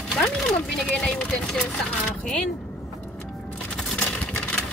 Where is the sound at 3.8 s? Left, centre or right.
Centre.